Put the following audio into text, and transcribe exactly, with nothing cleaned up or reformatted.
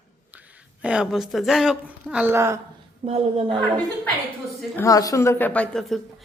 এই অবস্থা। যাই হোক, আল্লাহ ভালো জানে, আল্লাহ। হ্যাঁ, সুন্দর করে পাইতেছে।